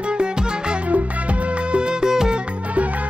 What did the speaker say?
(no speech)